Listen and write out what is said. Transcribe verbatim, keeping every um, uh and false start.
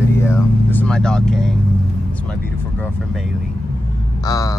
Video. This is my dog King. This is my beautiful girlfriend Bailey. Um,